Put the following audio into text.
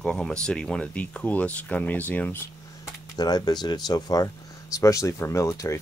Oklahoma City, one of the coolest gun museums that I've visited so far, especially for military.